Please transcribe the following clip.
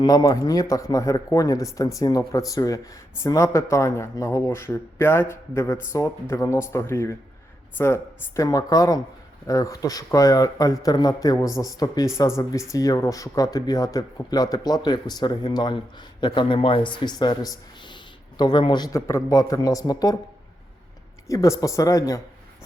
На магнітах, на герконі дистанційно працює. Ціна питання, наголошую, 5990 гривень. Це з тим макаром, хто шукає альтернативу за 150, за 200 євро, шукати, бігати, купляти плату якусь оригінальну, яка не має свій сервіс, то ви можете придбати в нас мотор і безпосередньо.